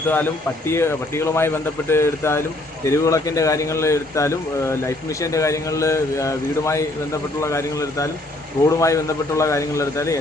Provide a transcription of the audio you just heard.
എടുത്താലും പട്ടികളുമായി ബന്ധപ്പെട്ട് എടുത്താലും തെരുവുവിളക്കിന്റെ കാര്യങ്ങളിൽ എടുത്താലും ലൈഫ് മിഷന്റെ കാര്യങ്ങളിൽ വീടുമായി ബന്ധപ്പെട്ടുള്ള കാര്യങ്ങളെടുത്താലും റോഡുമായി ബന്ധപ്പെട്ടുള്ള കാര്യങ്ങളെടുത്താലും.